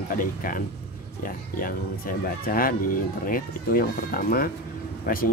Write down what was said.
Pada ikan ya, yang saya baca di internet itu yang pertama, flashing.